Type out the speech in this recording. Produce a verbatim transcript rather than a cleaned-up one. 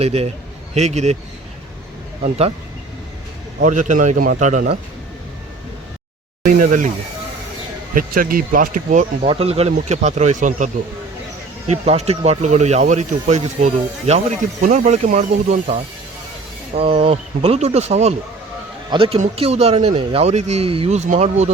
ಇದೆ, ಹೇಗಿದೆ ಅಂತ ಅವ್ರ ಜೊತೆ ನಾವೀಗ ಮಾತಾಡೋಣ. ಮಾಲಿನ್ಯದಲ್ಲಿ ಹೆಚ್ಚಾಗಿ ಪ್ಲಾಸ್ಟಿಕ್ ಬಾಟಲ್ಗಳೇ ಮುಖ್ಯ ಪಾತ್ರ ವಹಿಸುವಂಥದ್ದು. ಈ ಪ್ಲಾಸ್ಟಿಕ್ ಬಾಟ್ಲುಗಳು ಯಾವ ರೀತಿ ಉಪಯೋಗಿಸ್ಬೋದು, ಯಾವ ರೀತಿ ಪುನರ್ಬಳಕೆ ಮಾಡಬಹುದು ಅಂತ ಆ, ಬಲು ದೊಡ್ಡ ಸವಾಲು. ಅದಕ್ಕೆ ಮುಖ್ಯ ಉದಾಹರಣೆನೇ ಯಾವ ರೀತಿ ಯೂಸ್ ಮಾಡ್ಬೋದು.